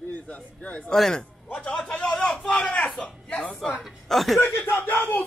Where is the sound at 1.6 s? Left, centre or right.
Centre.